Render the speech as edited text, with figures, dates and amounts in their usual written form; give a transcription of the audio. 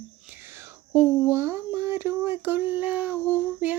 ಹೂವ ಮಾರುವ ಗೊಲ್ಲ. ಹೂವ್ಯಾ.